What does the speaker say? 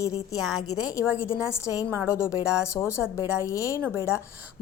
ಈ ರೀತಿ ಆಗಿದೆ. ಇವಾಗ ಇದನ್ನು ಸ್ಟ್ರೈನ್ ಮಾಡೋದು ಬೇಡ, ಸೋಸೋದು ಬೇಡ, ಏನು ಬೇಡ.